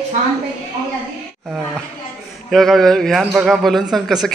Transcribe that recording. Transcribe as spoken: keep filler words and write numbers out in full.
छानपैकी खाऊया आधी. हा. हे बघा विहान, बघा बलून संग कसं.